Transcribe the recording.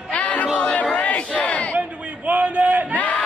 Animal liberation! When do we want it? Now!